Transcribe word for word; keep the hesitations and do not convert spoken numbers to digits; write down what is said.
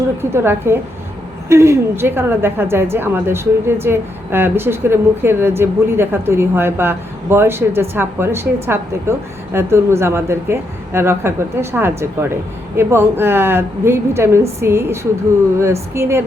সুরক্ষিত রাখে। যে কারণে দেখা যায় যে আমাদের শরীরে যে বিশেষ করে মুখের যে বলি রেখা তৈরি হয় বা বয়সের যে ছাপ পড়ে, সেই ছাপ থেকেও তরমুজ আমাদেরকে রক্ষা করতে সাহায্য করে। এবং এই ভিটামিন সি শুধু স্কিনের।